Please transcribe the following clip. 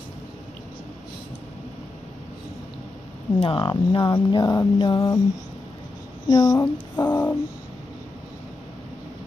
Nom, nom, nom, nom. Nom, nom.